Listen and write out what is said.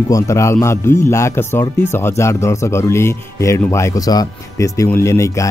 अन्तरालमा 2,37,000 दर्शकहरूले हेर्नु भएको छ। त्यस्तै उनले नै।